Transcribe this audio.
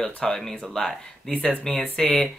Real talk, it means a lot. At least that's being said,